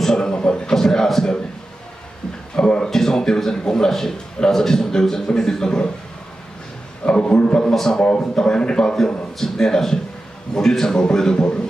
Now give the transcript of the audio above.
शरणमा पर्ने, कसलाई आश गर्ने? अब ठिसौँ देउजन घुमलासे राजा ठिसौँ देउजन पनि बित्नुभयो। अब गुरु पद्मसम्भव पनि तपाईँ पनि पाल्दै हुनुहुन्छ नेलासे मुरी छम्बो बोइदो पर्यो।